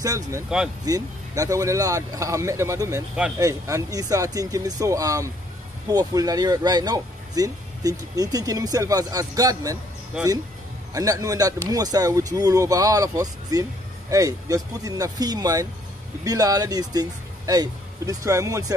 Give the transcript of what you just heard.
Themselves, man. Gone. Zin, that's what the Lord met them a do, man. Gone. Hey, and Esau thinking is so powerful in the earth right now. Zin, he thinking himself as God, man. Gone. Zin, and not knowing that the Most High which rule over all of us, Zin, hey, just put it in a free mind to build all of these things, hey, to destroy him own self.